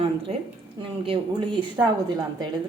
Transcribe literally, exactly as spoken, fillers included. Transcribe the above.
ಅಂದರೆ ನಿಮಗೆ ಹುಳಿ ಇಷ್ಟ ಆಗೋದಿಲ್ಲ ಅಂತ ಹೇಳಿದರೆ.